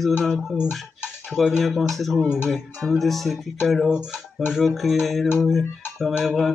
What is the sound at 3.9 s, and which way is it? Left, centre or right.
Speech, centre.